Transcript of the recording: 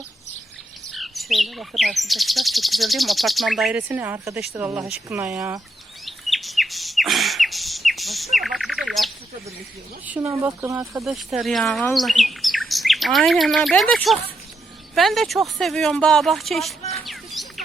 Şöyle bakın arkadaşlar, çok güzel değil mi? Apartman dairesi ne arkadaşlar, Allah aşkına ya. Baksana bak, bu da yaşlı kadın ekiyor. Şuna bakın arkadaşlar ya vallahi. Aynen ha. Ben de çok seviyorum bağ bahçe işte.